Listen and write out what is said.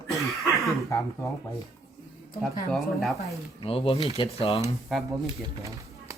ขึ้นขามสองไป ต้อง ครับสองมันดับ ไป โอ้บ่มี72 ครับบ่มี72